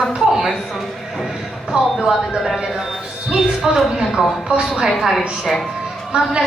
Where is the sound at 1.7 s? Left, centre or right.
Right.